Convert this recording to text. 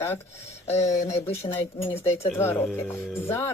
Так, найближчі, навіть, мені здається, 2 роки. Зараз.